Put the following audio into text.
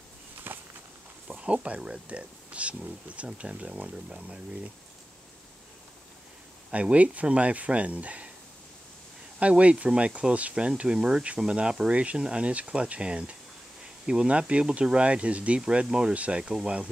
I hope I read that smooth, but sometimes I wonder about my reading. I wait for my friend. I wait for my close friend to emerge from an operation on his clutch hand. He will not be able to ride his deep red motorcycle while